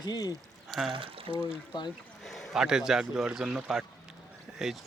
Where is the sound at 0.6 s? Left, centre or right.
Centre.